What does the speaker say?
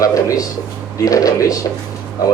Police, DB police.